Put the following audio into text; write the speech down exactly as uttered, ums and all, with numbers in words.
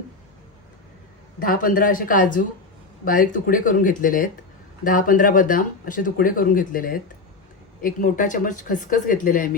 दहा पंधरा असे काजू बारीक तुकडे करून घेतलेले आहेत. दहा पंधरा बदाम असे तुकडे करून घेतलेले आहेत. एक मोठा चमच खसखस घेतलेला आहे मी.